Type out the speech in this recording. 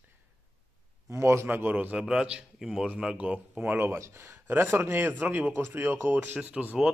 Można go rozebrać i można go pomalować. Resor nie jest drogi, bo kosztuje około 300 zł.